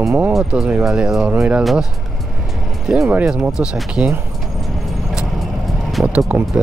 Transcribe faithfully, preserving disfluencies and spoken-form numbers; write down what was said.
Motos, mi valedor, míralos. Tienen varias motos aquí. Moto con